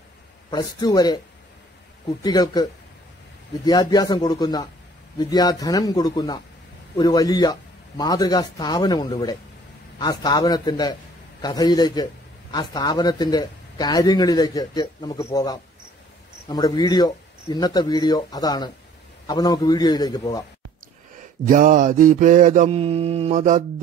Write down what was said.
+2 വരെ കുട്ടികൾക്ക് വിദ്യാഭ്യാസം കൊടുക്കുന്ന, വിദ്യാധനം കൊടുക്കുന്ന ഒരു വലിയ മാതൃകാ സ്ഥാപനമുണ്ട് ഇവിടെ. ആ സ്ഥാപനത്തിന്റെ കഥയിലേക്ക്, ആ സ്ഥാപനത്തിന്റെ കാര്യങ്ങളിലേക്ക് നമുക്ക് പോകാം. നമ്മുടെ വീഡിയോ, ഇന്നത്തെ വീഡിയോ അതാണ്. അപ്പൊ നമുക്ക് വീഡിയോയിലേക്ക് പോകാം. ജാതിഭേദം.